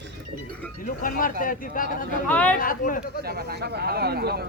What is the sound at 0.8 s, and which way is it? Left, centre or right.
Speech, left.